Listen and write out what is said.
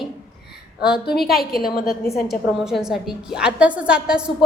तुम्ही काय केलं मदतनीसांच्या प्रमोशनसाठी? की तसंच आता सुपर.